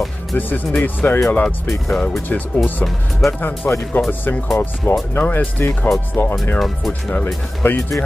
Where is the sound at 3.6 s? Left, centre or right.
Left.